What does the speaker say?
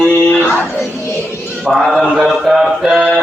பாதங்கள் காக்க.